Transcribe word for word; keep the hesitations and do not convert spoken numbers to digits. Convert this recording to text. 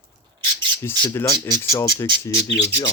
Hissedilen eksi altı eksi yedi yazıyor.